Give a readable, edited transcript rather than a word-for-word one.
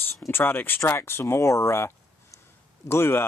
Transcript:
And try to extract some more glue out.